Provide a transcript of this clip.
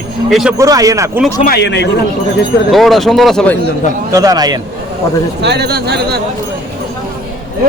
এইসব গরু আইয়ে না, কোনো সময় আইয়ে না এই গরু। গরুটা সুন্দর আছে ভাই। তো দান আইয়েন।